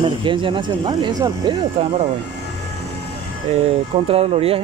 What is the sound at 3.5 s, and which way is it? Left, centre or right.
Speech, right.